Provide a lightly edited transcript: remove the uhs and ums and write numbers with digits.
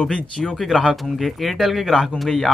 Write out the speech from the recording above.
जो भी जियो के ग्राहक होंगे, एयरटेल के ग्राहक होंगे या